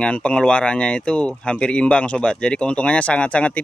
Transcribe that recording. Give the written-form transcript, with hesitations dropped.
pengeluarannya itu hampir imbang sobat. Jadi keuntungannya sangat-sangat tipis.